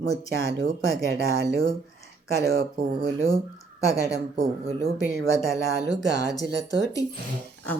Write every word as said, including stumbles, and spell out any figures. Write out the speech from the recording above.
ముత్యాలు, పగడాలు, కలువ పువ్వులు, పగడం పువ్వులు, బిల్వదళాలు, గాజులతోటి.